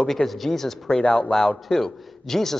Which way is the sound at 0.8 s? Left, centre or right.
Left.